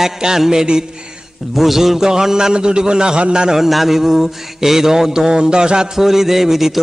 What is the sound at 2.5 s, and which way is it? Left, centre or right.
Music, right.